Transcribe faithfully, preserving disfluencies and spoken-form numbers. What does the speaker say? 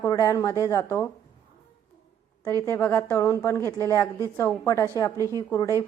कुरड्यांमध्ये जातो. तर इथे बघा, तळून पण घेतलेले, अगदी चौपट अशी आपली ही कुरडई.